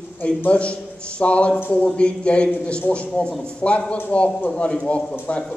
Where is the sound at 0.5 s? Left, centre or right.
Left.